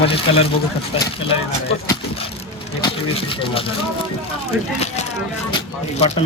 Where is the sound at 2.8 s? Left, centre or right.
Centre.